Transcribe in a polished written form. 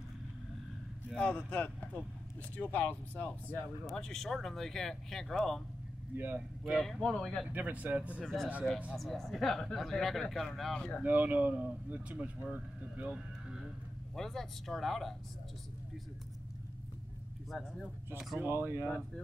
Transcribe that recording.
Yeah. Oh, the steel paddles themselves. Yeah, we go. Once you shorten them, though, you can't grow them. Yeah. Well, no, we got different sets. Different sets. Okay, that's yeah. You're not gonna cut them down. Yeah. No. They're too much work to build. Mm-hmm. What does that start out as? Just a piece of flat steel. Just chromoly, yeah.